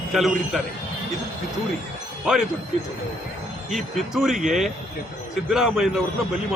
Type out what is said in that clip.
ಕೆಲವರಿದ್ದಾರೆ. ಇದು ಪಿತೂರಿ, ಭಾರಿ ದೊಡ್ಡ ಪಿತೂರಿ. ಈ ಪಿತೂರಿಗೆ ಸಿದ್ದರಾಮಯ್ಯನವ್ರನ್ನ ಬಲಿ.